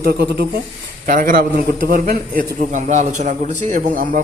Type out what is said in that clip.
কতটুকু, কারা কারা আবেদন করতে পারবেন, এতটুকু আমরা আলোচনা করেছি। এবং আমরা।